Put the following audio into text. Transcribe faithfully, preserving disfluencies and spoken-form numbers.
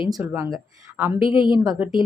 சொல்லுவாங்க. அம்பிகையின் வகுட்டில்.